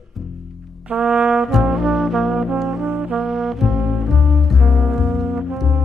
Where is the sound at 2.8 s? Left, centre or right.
Right.